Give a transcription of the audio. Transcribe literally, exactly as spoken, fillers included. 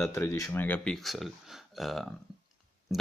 Da tredici megapixel eh,